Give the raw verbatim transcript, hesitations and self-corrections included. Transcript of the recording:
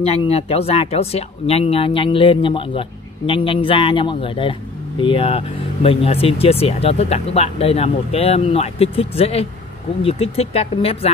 Nhanh kéo da kéo sẹo, nhanh nhanh lên nha mọi người, nhanh nhanh ra nha mọi người. Đây này thì mình xin chia sẻ cho tất cả các bạn, đây là một cái loại kích thích rễ cũng như kích thích các cái mép da.